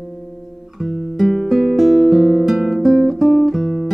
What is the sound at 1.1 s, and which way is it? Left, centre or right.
Music, centre.